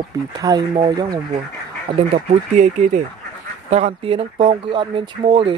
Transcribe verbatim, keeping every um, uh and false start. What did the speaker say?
ពីថៃមកអញ្ចឹងបងប្អូនអត់ដឹងថាពូជទាអីគេទេតែគាត់ទាហ្នឹងពងគឺអត់មានឈ្មោលទេ។